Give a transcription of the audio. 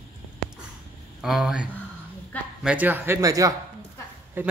Rồi. Mệt chưa? Hết mệt chưa?